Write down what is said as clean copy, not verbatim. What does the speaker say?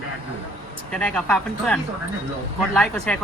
จะใดก็ฝากเพื่อนๆ กดไลก์ กดแชร์